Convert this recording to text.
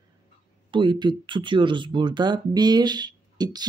Bu ipi tutuyoruz burada. 1, 2.